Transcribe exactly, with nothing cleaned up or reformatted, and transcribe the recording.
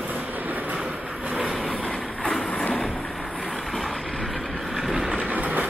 (no speech)